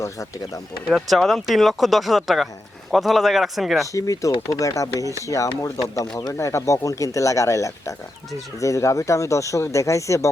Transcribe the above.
10,000 টাকা দাম পড়বে। এটা চাওয়া দাম 3,10,000 টাকা। হ্যাঁ। কথা বলা জায়গা রাখছেন কিনা? সীমিত, খুব একটা বেশি আমর দরদাম হবে না। এটা বকন কিনতে লাগে 2.5 লাখ টাকা। জি জি। যে গাভিটা আমি দর্শক দেখাইছি।